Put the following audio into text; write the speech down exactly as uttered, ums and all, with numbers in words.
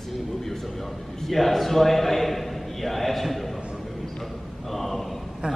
Seen a movie or something else? Did you see? Yeah, so I, I yeah, I actually grew up on horror movies. Um,